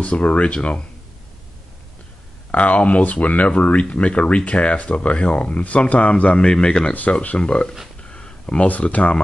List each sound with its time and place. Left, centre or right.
0.0 s speech: left
2.5 s speech: left
6.3 s a man's voice: centre
6.9 s speech: left
8.1 s a sound: centre
8.6 s speech: left